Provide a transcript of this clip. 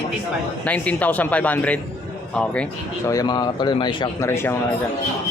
19,500. Okay. So, yung mga katuloy, may shock na rin siya mga guys.